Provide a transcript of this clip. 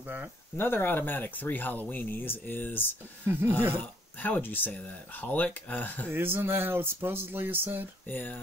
That. Another automatic 3 Halloweenies is, how would you say that? Holic? Isn't that how it's supposedly said? Yeah.